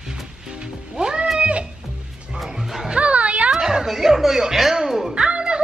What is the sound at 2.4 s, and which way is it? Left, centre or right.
Speech, centre.